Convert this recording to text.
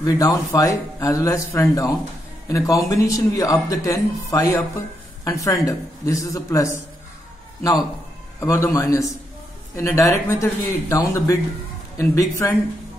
We down 5 as well as front down. In a combination we up the 10, 5 up and front up. This is a plus. Now about the minus. In a direct method we down the bid in big front.